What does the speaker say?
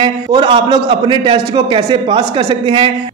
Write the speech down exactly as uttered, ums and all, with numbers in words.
और आप लोग अपने टेस्ट को कैसे पास कर सकते हैं।